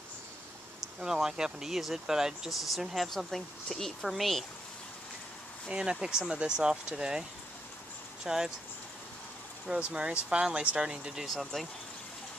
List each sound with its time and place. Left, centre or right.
0.7 s speech: centre
5.7 s speech: centre
9.7 s speech: right
11.2 s speech: centre